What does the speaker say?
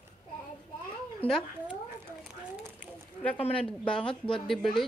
Udah, recommended banget buat dibeli.